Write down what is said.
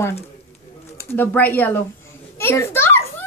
One. The bright yellow. It's dog.